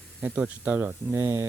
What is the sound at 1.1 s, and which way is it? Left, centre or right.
Speech, right.